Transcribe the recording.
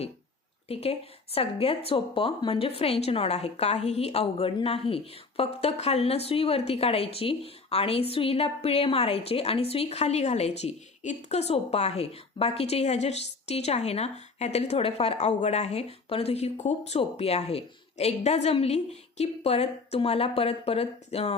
ठीक आहे. सगळ्यात सोपं म्हणजे फ्रेंच not आहे, काहीही अवघड नाही. फक्त खालनं सुईवरती काढायची आणि सुईला पिळे मारायचे आणि सुई खाली घालायची, इतकं सोपं आहे. बाकीचे ह्या ज्या स्टिच आहे ना, ह्या तरी थोड्याफार अवघड आहे, परंतु ही खूप सोपी आहे. एकदा जमली की परत तुम्हाला परत परत.